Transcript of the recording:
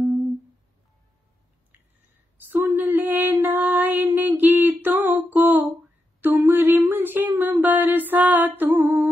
सुन लेना इन गीतों को तुम रिमझिम बरसातों।